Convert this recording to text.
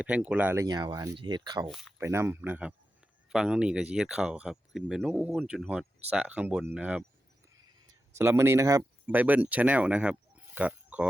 แพงโกลาและหญ้าหวานสิเฮ็ดข้าวไปนำนะครับ ฝั่งทางนี้ก็สิเฮ็ดข้าวครับ ขึ้นไปโน้นจนฮอดสระข้างบนนะครับ สำหรับมื้อนี้นะครับ Bible Channel นะครับ ก็ขอ